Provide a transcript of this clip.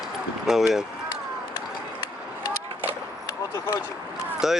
No wiem. O to chodzi. To